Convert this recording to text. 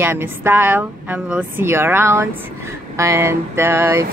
Yummy Style, and we'll see you around. And if